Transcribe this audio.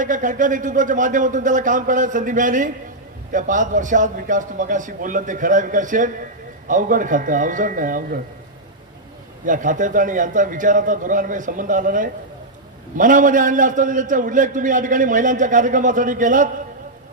एका खडका नेतृत्वाच्या माध्यमातून त्याला काम करण्याची संधी मिळाली. त्या 5 वर्षात विकास, तू मगाशी बोललं ते खरा. विकास शेठ, अवघड खातं, अवजड नाही, अवघड. या खात्याचा आणि यांचा विचाराचा दुरान्वय संबंध आला नाही. मनामध्ये आणलं असतं तर त्याचा उल्लेख तुम्ही या ठिकाणी महिलांच्या कार्यक्रमासाठी केलात.